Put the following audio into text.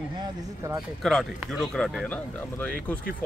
This is karate. Karate, judo karate है ना, मतलब एक उसकी।